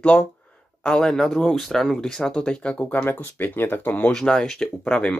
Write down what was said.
Ale na druhou stranu, když se na to teďka koukám jako zpětně, tak to možná ještě upravím.